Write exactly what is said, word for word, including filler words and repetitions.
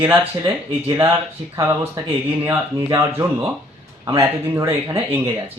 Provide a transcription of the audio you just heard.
জেলার ছেলে, এই জেলার শিক্ষা ব্যবস্থাকে এগিয়ে নেওয়া নিয়ে যাওয়ার জন্য আমরা এতদিন ধরে এখানে এঙ্গেজ আছি।